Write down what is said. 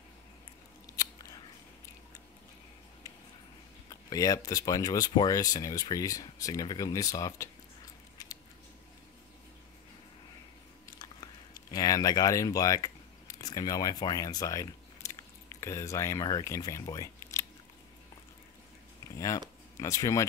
But yep, the sponge was porous and it was pretty significantly soft. And I got it in black. It's going to be on my forehand side because I am a Hurricane fanboy. Yep, that's pretty much.